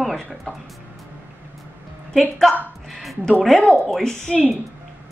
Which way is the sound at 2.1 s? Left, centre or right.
Centre.